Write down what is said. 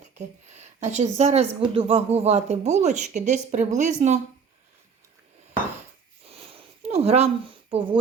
Значить, зараз буду вагувати булочки десь приблизно, ну, грам по